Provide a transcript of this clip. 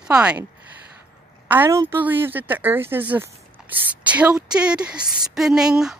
Fine. I don't believe that the earth is a tilted, spinning